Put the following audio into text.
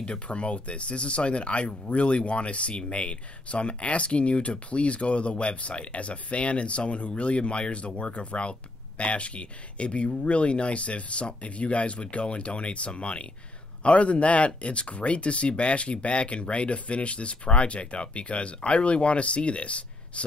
To promote this. This is something that I really want to see made. So I'm asking you to please go to the website. As a fan and someone who really admires the work of Ralph Bakshi, it'd be really nice if you guys would go and donate some money. Other than that, it's great to see Bakshi back and ready to finish this project up because I really want to see this.